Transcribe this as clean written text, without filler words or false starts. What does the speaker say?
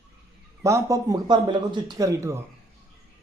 വാ, അപ്പോൾ നമുക്ക് പറമ്പിലൊക്കെ ചുറ്റി കറങ്ങിയിട്ട് പോവാം.